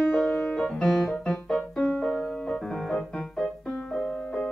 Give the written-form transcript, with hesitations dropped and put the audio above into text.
(no speech)